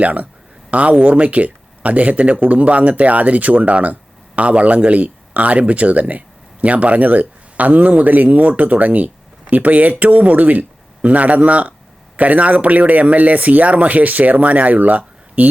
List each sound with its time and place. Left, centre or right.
0.0 s a man's voice: right